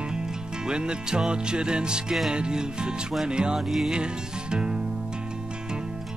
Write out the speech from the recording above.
When they've tortured and scared you for 20 odd years.